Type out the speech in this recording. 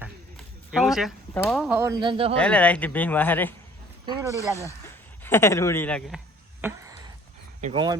એવું છે? તો હોન ધંધો હો. એટલે રાઈટ ભીમ બહાર. કેવી રૂડી લાગે? રૂડી લાગે. એ કોમલ.